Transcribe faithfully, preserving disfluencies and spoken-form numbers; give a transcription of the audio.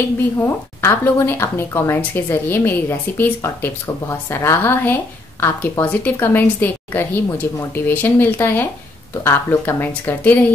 भी हों। आप लोगों ने अपने कमेंट्स के जरिए मेरी रेसिपीज और टिप्स को बहुत सराहा है। आपके पॉजिटिव कमेंट्स देखकर ही मुझे मोटिवेशन मिलता है, तो आप लोग कमेंट्स करते रहिए।